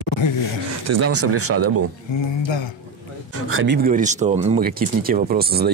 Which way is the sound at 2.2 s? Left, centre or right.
Left.